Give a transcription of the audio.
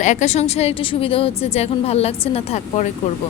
একা সংসারে একটা সুবিধা হচ্ছে যে এখন ভাল লাগছে না, থাক পরে করব।